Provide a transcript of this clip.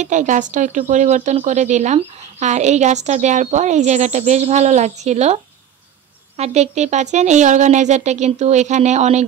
তাই গাছটাও একটু পরিবর্তন করে দিলাম। আর এই গাছটা দেওয়ার পর এই জায়গাটা বেশ ভালো লাগছিল। আর দেখতেই পাচ্ছেন এই অর্গানাইজারটা কিন্তু এখানে অনেক।